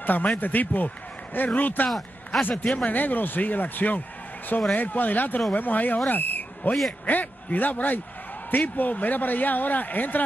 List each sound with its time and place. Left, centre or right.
0.0 s a man's voice: left
1.9 s speech: centre
2.7 s a man's voice: left
6.0 s a sound: left
7.1 s a man's voice: left